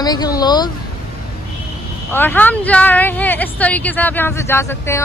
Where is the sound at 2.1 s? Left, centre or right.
Centre.